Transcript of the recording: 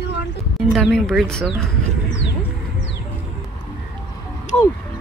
Ang daming birds, oh.